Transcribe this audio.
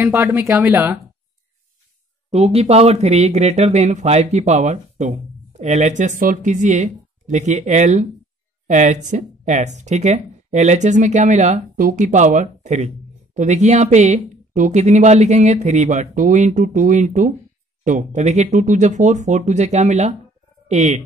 Part में क्या मिला, 2 की power 3 greater than 5 की power 2। LHS solve कीजिए, देखिए LHS, ठीक है। LHS में क्या मिला, 2 की पावर 3। तो देखिए यहाँ पे 2 कितनी बार लिखेंगे, 3 बार, 2 इंटू 2 इंटू 2। तो देखिए 2 2 जो 4, 4 2 जो क्या मिला, 8।